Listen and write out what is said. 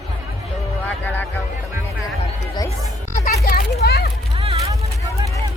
તો આગળ આગળ હું તમને દેખાડતી જઈશ.